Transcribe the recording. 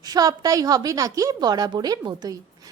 সবটাই হবে নাকি বরাবরের মতোই।